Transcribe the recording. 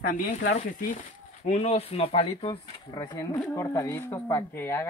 También, claro que sí, unos nopalitos recién cortaditos para que haga.